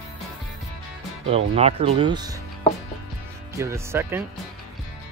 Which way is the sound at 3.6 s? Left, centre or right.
Centre.